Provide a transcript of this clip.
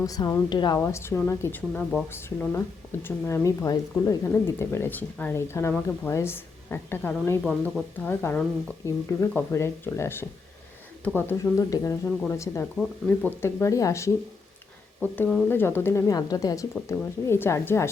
সাউন্ডের আওয়াজ ছিল না, কিছু না, বক্স ছিল না, ওর জন্য আমি ভয়েসগুলো এখানে দিতে পেরেছি। আর এখানে আমাকে ভয়েস একটা কারণেই বন্ধ করতে হয়, কারণ ইউটিউবে কপিরাইট চলে আসে। তো কত সুন্দর ডেকোরেশন করেছে দেখো। আমি প্রত্যেকবারই আসি, প্রত্যেকবার বলে যতদিন আমি আদ্রাতে আছি প্রত্যেক বছরই এই চার্চে আসি।